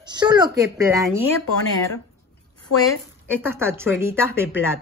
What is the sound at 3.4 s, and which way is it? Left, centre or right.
Speech, centre.